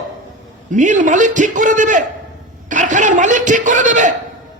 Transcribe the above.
মিল মালিক ঠিক করে দেবে, কারখানার মালিক ঠিক করে দেবে।